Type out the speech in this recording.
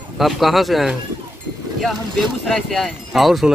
आप कहाँ से आए हैं? या हम बेगूसराय से आए हैं। और सुना।